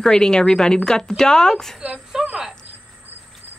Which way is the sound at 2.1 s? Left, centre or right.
Centre.